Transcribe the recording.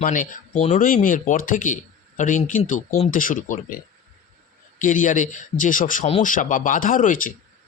মানে 15ই মের পর থেকে ঋণ কিন্তু কমতে শুরু করবে। কেরিয়ারে যেসব সমস্যা বা বাধা রয়েছে।